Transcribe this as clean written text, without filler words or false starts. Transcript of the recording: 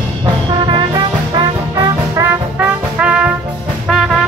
(no speech)